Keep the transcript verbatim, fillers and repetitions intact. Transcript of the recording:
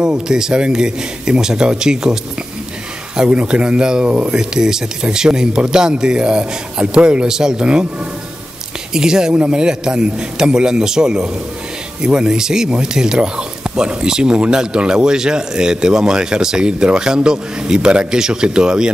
Ustedes saben que hemos sacado chicos, algunos que nos han dado este, satisfacciones importantes a, al pueblo de Salto, ¿no? Y quizás de alguna manera están, están volando solos. Y bueno, y seguimos, este es el trabajo. Bueno, hicimos un alto en la huella, eh, te vamos a dejar seguir trabajando y para aquellos que todavía